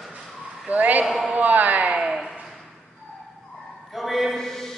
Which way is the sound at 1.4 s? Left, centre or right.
Right.